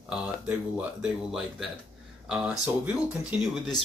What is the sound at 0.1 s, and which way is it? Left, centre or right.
Speech, centre.